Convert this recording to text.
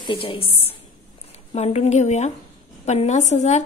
47. मांडून घेऊया. 50,000.